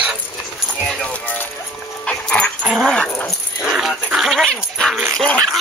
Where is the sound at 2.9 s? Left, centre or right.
Centre.